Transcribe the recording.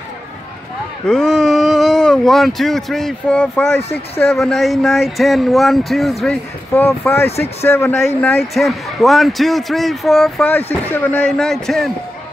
Ooh, 1, 2, 3, 4, 5, 6, 7, 8, 9, 10. 1, 2, 3, 4, 5, 6, 7, 8, 9, 10. 1, 2, 3, 4, 5, 6, 7, 8, 9, 10.